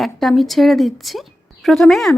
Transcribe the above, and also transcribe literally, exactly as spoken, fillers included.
একটা আমি ছেড়ে দিচ্ছি। প্রথমে আমি।